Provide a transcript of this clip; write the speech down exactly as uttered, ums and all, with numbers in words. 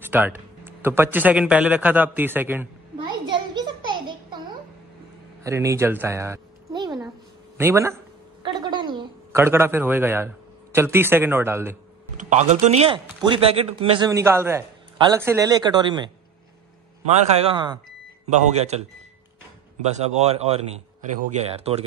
Start. तो पच्चीस second पहले रखा था, अब तीस सेकंड। भाई जल भी सकता है, देखता हूँ। अरे नहीं जलता यार। नहीं बना। नहीं बना? कड़कड़ा नहीं है। कड़कड़ा फिर होएगा यार। चल तीस सेकंड और डाल दे। तो पागल तो नहीं है, पूरी पैकेट में से निकाल रहा है, अलग से ले ले कटोरी में, मार खाएगा। हाँ बस हो गया, चल बस अब और और नहीं। अरे हो गया यार, तोड़ के।